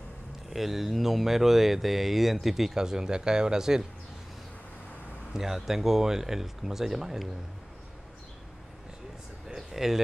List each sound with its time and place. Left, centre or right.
0.5 s speech: centre
5.3 s speech: centre
9.6 s a sound: centre